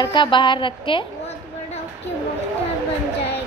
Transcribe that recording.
का बाहर रख के। बहुत बड़ा होके मास्टर बन जाएगा।